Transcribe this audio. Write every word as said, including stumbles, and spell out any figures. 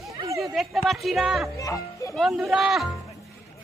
কিছু দেখতে পাচ্ছি না বন্ধুরা।